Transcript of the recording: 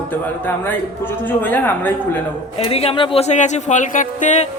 করতে পারো। তা আমরা পুজো টুজো হয়ে যাক, আমরাই খুলে নেবো। এদিকে আমরা বসে গেছি ফল কাটতে।